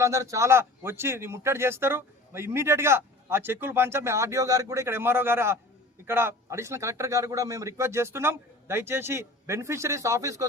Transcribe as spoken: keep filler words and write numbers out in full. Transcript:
అందరూ చాలా వచ్చి ముట్టడి చేస్తారు. ఇమ్మీడియట్ గా ఆ చెక్కులు పంచాలి. మేము ఆర్డీఓ గారికి కూడా, ఇక్కడ ఎంఆర్ఓ గారు, ఇక్కడ అడిషనల్ కలెక్టర్ గారు కూడా మేము రిక్వెస్ట్ చేస్తున్నాం. దయచేసి బెనిఫిషరీస్ ఆఫీస్కి.